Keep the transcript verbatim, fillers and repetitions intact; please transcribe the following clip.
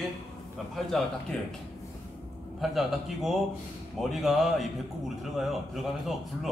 팔자가 딱 끼요. 이렇게 팔자가 딱 끼고 머리가 이 배꼽으로 들어가요. 들어가면서 굴러.